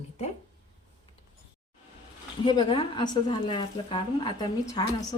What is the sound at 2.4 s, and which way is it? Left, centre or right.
A woman's voice, centre.